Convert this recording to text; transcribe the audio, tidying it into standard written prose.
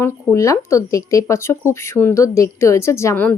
খুললাম তো দেখতেই পাচ্ছ খুব সুন্দর দেখতে হয়েছে, যেমন।